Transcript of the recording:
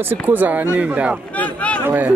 Sikhuza kaningi ndawo. Wena.